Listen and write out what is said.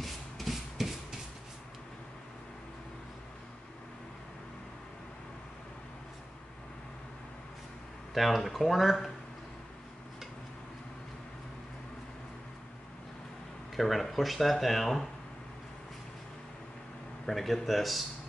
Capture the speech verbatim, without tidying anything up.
Down in the corner. Okay, we're gonna push that down. We're gonna get this.